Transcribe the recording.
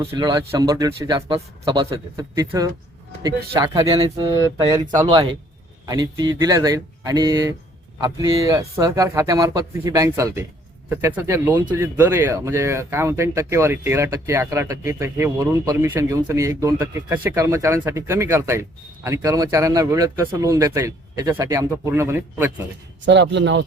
सिल्लोड आज 100-150च्या आसपास सभासद आहे, तर तिथं एक शाखा देण्याचं तयारी चालू आहे आणि ती दिल्या जाईल. आणि आपली सहकार खात्यामार्फत ही बँक चालते, तर त्याचं जे लोनचं जे दर आहे, म्हणजे काय म्हणता येईल टक्केवारी 13%, 11%, तर हे वरून परमिशन घेऊन सनी 1-2% कसे कर्मचाऱ्यांसाठी कमी करता येईल आणि कर्मचाऱ्यांना वेळेत कसं लोन देता येईल, याच्यासाठी आमचा पूर्णपणे प्रयत्न आहे. सर, आपलं नाव?